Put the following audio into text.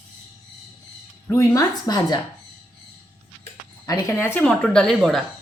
রুই মাছ ভাজা, আর এখানে আছে মটর ডালের বড়া।